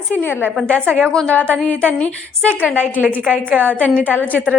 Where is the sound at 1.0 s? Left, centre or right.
Centre.